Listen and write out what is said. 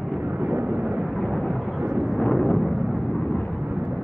(no speech)